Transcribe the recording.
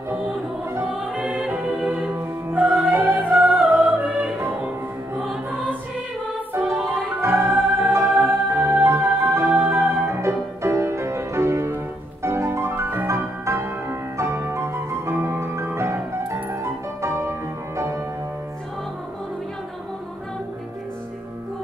邪魔者嫌なものなんて決して。